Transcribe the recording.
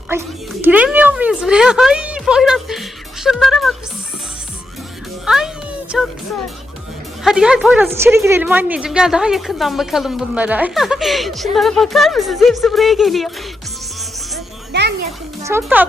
Ay, giremiyor muyuz buraya? Ay Poyraz, şunlara bak. Pıs. Ay, çok güzel. Hadi gel Poyraz, içeri girelim anneciğim. Gel daha yakından bakalım bunlara. Şunlara bakar mısınız? Hepsi buraya geliyor. Pıs, pıs, pıs. Ben yakından. Çok tatlı.